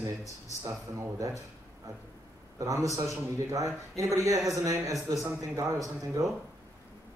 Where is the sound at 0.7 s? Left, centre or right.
Right.